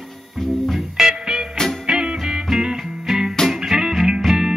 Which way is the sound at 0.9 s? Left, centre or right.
Centre.